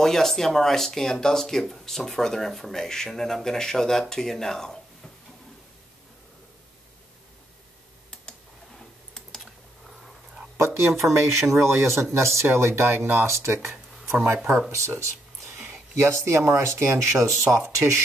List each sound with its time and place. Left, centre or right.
0.0 s speech: centre
8.1 s computer keyboard: centre
10.6 s speech: right
11.0 s speech: centre
11.5 s speech: right
14.2 s speech: right
14.7 s speech: right